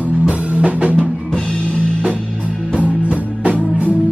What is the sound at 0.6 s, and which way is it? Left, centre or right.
Music, right.